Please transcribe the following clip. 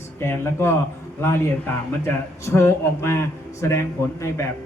สแกนแล้วก็รายละเอียดต่างมันจะโชว์ออกมาแสดงผลในแบบ